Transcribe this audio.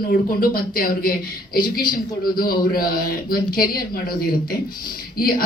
ನೋಡಿಕೊಂಡು ಮತ್ತೆ ಅವ್ರಿಗೆ ಎಜುಕೇಶನ್ ಕೊಡೋದು, ಅವರ ಒಂದು ಕೆರಿಯರ್ ಮಾಡೋದಿರುತ್ತೆ. ಈ.